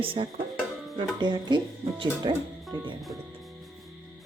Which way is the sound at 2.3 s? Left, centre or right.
Right.